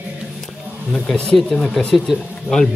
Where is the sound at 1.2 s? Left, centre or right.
Centre.